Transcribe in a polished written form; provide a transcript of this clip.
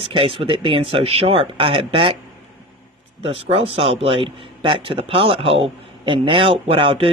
Case, with it being so sharp, I have backed the Scrollsaw blade back to the pilot hole, and now what I'll do